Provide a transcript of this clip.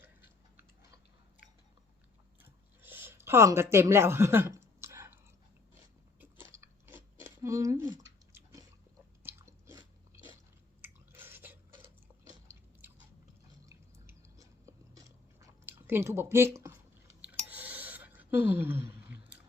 ท้องก็เต็มแล้ว กินทุบบักพริก